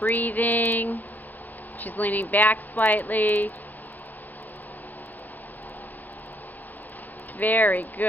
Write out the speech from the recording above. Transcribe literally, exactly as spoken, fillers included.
Breathing. She's leaning back slightly. Very good.